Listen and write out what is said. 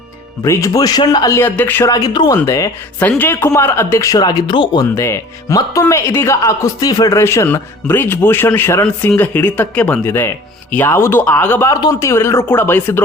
Bridge Bhushan ಅಲ್ಲಿ ಅಧ್ಯಕ್ಷರಾಗಿದ್ರು ಒಂದೇ, ಸಂಜಯ್ ಕುಮಾರ್ ಅಧ್ಯಕ್ಷರಾಗಿದ್ರು ಒಂದೇ. ಮತ್ತೊಮ್ಮೆ ಇದೀಗ ಆ ಕುಸ್ತಿ ಫೆಡರೇಷನ್ ಬ್ರಿಜ್ ಭೂಷಣ್ ಶರಣ್ ಸಿಂಗ್ ಹಿಡಿತಕ್ಕೆ ಬಂದಿದೆ. ಯಾವುದು ಆಗಬಾರ್ದು ಅಂತ ಇವರೆಲ್ಲರೂ ಕೂಡ ಬಯಸಿದ್ರು.